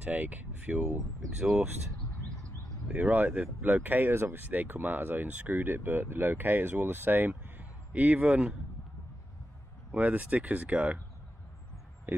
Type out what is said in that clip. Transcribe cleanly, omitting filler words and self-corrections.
Take fuel, exhaust. But you're right, the locators, obviously they come out as I unscrewed it, but the locators are all the same. Even where the stickers go is